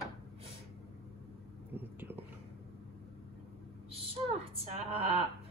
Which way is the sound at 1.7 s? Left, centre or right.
Centre.